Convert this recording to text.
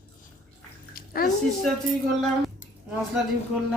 শীর্ষা চুরি করলাম, মশলা ডিম করলাম।